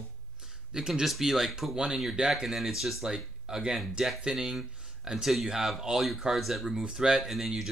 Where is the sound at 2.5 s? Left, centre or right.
Centre.